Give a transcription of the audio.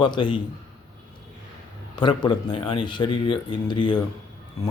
फरक पडत नाही आणि शरीर, इंद्रिय.